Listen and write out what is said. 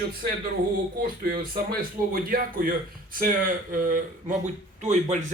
Це дорогого коштує. Саме слово "дякую" — це, мабуть, той бальзам.